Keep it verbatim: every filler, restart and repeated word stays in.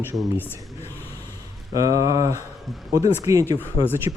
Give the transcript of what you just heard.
Іншому місці. Е, Один з клієнтів зачепив.